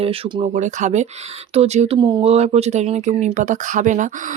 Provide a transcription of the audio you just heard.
শুকনো করে খাবে। তো যেহেতু মঙ্গলবার পড়েছে তাই জন্য কেউ নিম পাতা খাবে না।